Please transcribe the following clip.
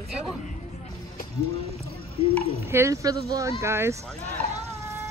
Hit it for the vlog, guys.